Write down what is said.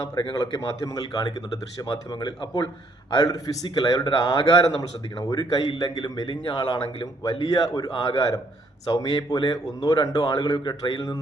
രംഗങ്ങളൊക്കെ മാധ്യമങ്ങളിൽ കാണിക്കുന്നുണ്ട്, ദൃശ്യമാധ്യമങ്ങളിൽ. അപ്പോൾ അയാളുടെ ഒരു ഫിസിക്കൽ, അയാളുടെ ഒരു ആകാരം നമ്മൾ ശ്രദ്ധിക്കണം. ഒരു കൈ ഇല്ലെങ്കിലും മെലിഞ്ഞ ആളാണെങ്കിലും വലിയ ഒരു ആകാരം, സൗമ്യയെ പോലെ ഒന്നോ രണ്ടോ ആളുകളെയൊക്കെ ട്രെയിനിൽ നിന്ന്